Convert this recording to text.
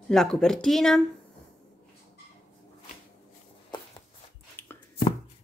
La copertina.